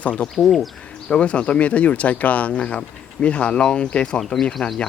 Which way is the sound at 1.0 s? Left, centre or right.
Left.